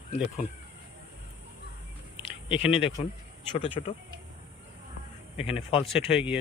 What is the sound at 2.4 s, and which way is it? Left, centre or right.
Speech, left.